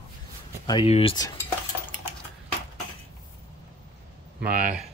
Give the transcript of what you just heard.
I used my